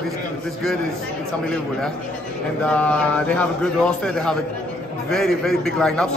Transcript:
This good is it's unbelievable, yeah? And they have a good roster. They have a very, very big lineup.